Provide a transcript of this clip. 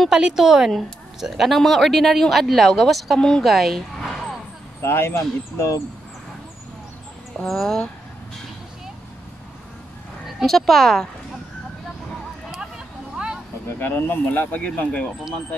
Paliton? Kanang mga ordinaryong adlaw gawas sa kamunggay. Tahay, ma'am, itlog. Ah. Unsa pa? Pagkakaroon, ma'am, wala pa gyud, ma'am, kay wa pa man.